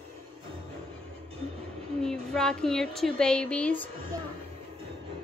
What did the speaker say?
You rocking your two babies? Yeah.